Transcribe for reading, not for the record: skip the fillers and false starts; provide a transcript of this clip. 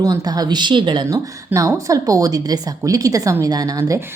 ಬರುವಂತಹ ವಿಷಯಗಳನ್ನು ನಾವು ಸ್ವಲ್ಪ ಓದಿದರೆ ಸಾಕು. ಲಿಖಿತ ಸಂವಿಧಾನ ಅಂದರೆ.